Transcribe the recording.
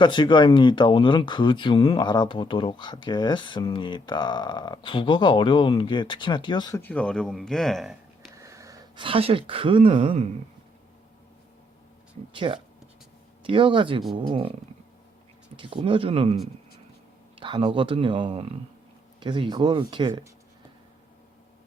지가입니다. 오늘은 그중 알아보도록 하겠습니다. 국어가 어려운 게, 특히나 띄어쓰기가 어려운 게, 사실 그는 이렇게 띄어가지고 이렇게 꾸며주는 단어거든요. 그래서 이걸 이렇게